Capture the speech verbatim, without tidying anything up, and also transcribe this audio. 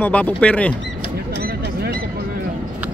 Va Perry.